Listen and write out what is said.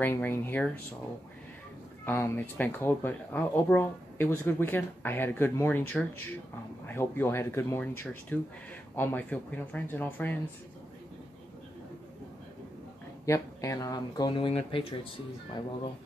Rain here, so it's been cold, but overall, it was a good weekend. I had a good morning church. I hope you all had a good morning church too. All my Filipino friends and all friends. Yep, and go New England Patriots. See my logo.